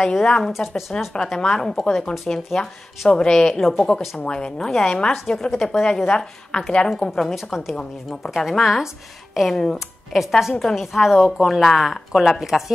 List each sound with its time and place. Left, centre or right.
0.0 s a woman's voice: centre
0.5 s speech: centre
1.1 s a woman's voice: centre
2.2 s a woman's voice: centre
4.2 s a woman's voice: centre
7.5 s speech: centre
9.5 s a woman's voice: centre
9.8 s speech: centre